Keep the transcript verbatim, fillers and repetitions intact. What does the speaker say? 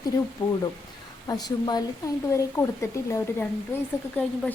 ഇത്തിരി ഉപ്പ് കൂടും. പശുവും പാൽ ഞാൻ ഇതുവരെ കൊടുത്തിട്ടില്ല. ഒരു രണ്ട് വയസ്സൊക്കെ കഴിഞ്ഞ്.